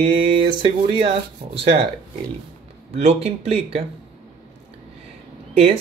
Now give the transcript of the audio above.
Seguridad, o sea, lo que implica es